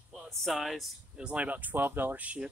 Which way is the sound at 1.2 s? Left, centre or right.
Centre.